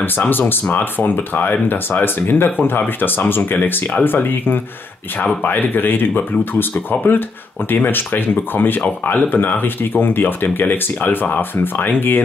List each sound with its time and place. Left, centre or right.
0.3 s speech: left
5.2 s speech: left